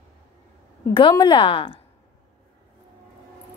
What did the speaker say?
गमला।